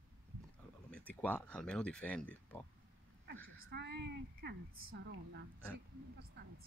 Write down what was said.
Allora, lo metti qua, almeno difendi un po'. Ah, sta cazzarola, sì, abbastanza.